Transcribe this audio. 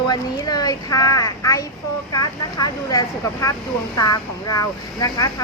ตัวนี้เลยค่ะ iFocus นะคะ ดูแลสุขภาพดวงตาของเรานะคะ